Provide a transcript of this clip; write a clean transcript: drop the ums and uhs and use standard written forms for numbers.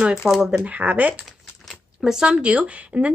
Know if all of them have it, but some do. And then